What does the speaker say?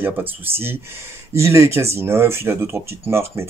Il n'y a pas de souci. Il est quasi neuf, il a deux trois petites marques, mais